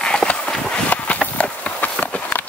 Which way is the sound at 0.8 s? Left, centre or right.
Left.